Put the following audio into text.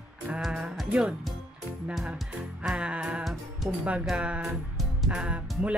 Yun, na kumbaga mula